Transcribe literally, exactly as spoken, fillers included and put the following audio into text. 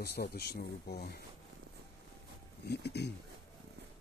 Достаточно выпало.